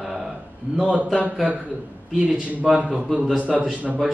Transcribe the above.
Но так как перечень банков был достаточно большой,